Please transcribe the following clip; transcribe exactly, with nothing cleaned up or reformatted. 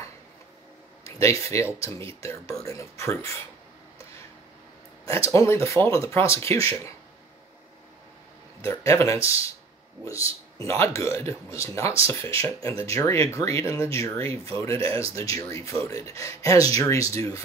They failed to meet their burden of proof. That's only the fault of the prosecution. Their evidence was not good, was not sufficient, and the jury agreed, and the jury voted as the jury voted, as juries do.